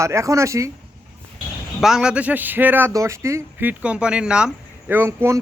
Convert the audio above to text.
আর এখন আসি বাংলাদেশের সেরা 10টি ফিড কোম্পানির নাম এবং কোন